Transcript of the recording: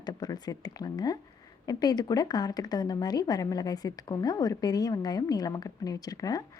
மற்ற பொருள் சேர்த்துக்கலாங்க. இப்போ இது கூட காரத்துக்கு தகுந்த மாதிரி வரமிளகாய் சேர்த்துக்கோங்க. ஒரு பெரிய வெங்காயம் நீளமாக கட் பண்ணி வச்சுருக்கிறேன்.